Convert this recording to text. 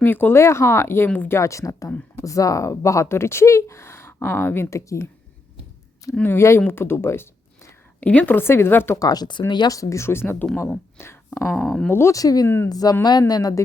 Мій колега, я йому вдячна там за багато речей. Він такий, ну, я йому подобаюсь. І він про це відверто каже, це не я ж собі щось надумала. Молодший він за мене на